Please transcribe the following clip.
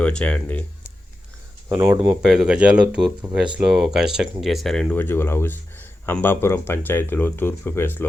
వచ్చాయండి. 135 గజాల్లో తూర్పు ఫేస్లో కన్స్ట్రక్షన్ చేశారు ఇండివిజువల్ హౌస్. అంబాపురం పంచాయతీలో తూర్పు ఫేస్లో.